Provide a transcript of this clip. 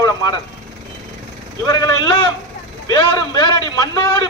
Model. இவர்கள் எல்லாம் வேறும் வேரடி மண்ணோடு.